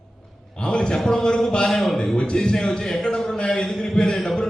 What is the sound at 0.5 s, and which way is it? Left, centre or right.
A man's voice, left.